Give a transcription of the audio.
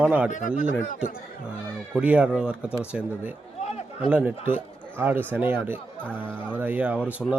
ஆடு, நல்ல நெட்டு, கொடியாடு வர்க்கத்தோடு சேர்ந்தது. நல்ல நெட்டு ஆடு, சினையாடு. அவர் ஐயா அவர் சொன்ன.